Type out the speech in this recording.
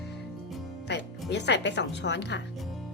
ใส่จะใส่ไป2ช้อนค่ะ